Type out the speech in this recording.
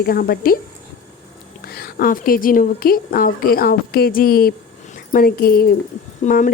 కాబట్టి half KG నువ్వుకి half KG మనకి మామిడి.